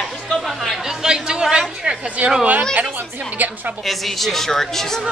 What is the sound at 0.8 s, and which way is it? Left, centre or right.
Chatter, centre.